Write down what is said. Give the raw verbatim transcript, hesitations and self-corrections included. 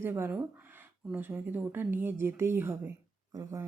পারো কোনো সময়, কিন্তু ওটা নিয়ে যেতেই হবে ওরকম।